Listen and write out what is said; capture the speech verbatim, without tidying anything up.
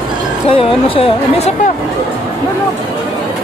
Sa'yo, ano sa'yo? Eh, may isa pa. Ano?